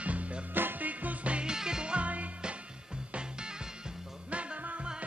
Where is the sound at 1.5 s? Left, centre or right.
Centre.